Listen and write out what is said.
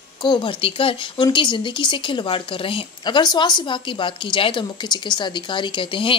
को भर्ती कर उनकी जिंदगी से खिलवाड़ कर रहे हैं। अगर स्वास्थ्य विभाग की बात की जाए तो मुख्य चिकित्सा अधिकारी कहते हैं।